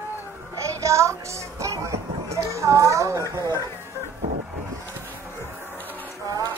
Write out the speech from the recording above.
A dog stick the hole.